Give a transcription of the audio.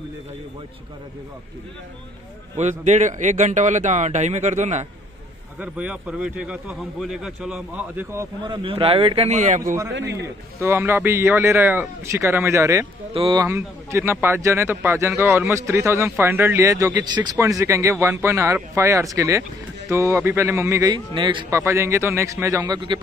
मिलेगा, ये व्हाइट शिकारा देगा आपके लिए। वो 1.5-1 घंटा वाला 2.5 में कर दो ना। अगर भैया प्राइवेट तो हम बोलेगा चलो हम देखो आप हमारा मेहमान। प्राइवेट का नहीं है आपको। फर्क नहीं है। तो हम लोग अभी ये वाले शिकारा में जा रहे हैं। तो हम जितना 5 जन है तो 5 जन का ऑलमोस्ट 3500 लिए, जो कि 6 पॉइंट्स दिखेंगे 1.5 आवर्स के लिए। तो अभी पहले मम्मी गई, नेक्स्ट पापा जाएंगे, तो नेक्स्ट मैं जाऊंगा क्योंकि।